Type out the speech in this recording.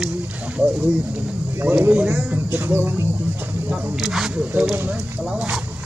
បើលុយ បើលុយណាចិត្តមើលទៅ។